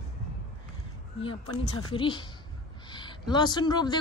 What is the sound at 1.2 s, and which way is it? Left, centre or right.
A man's voice, centre.